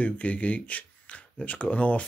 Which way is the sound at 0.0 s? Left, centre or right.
Left.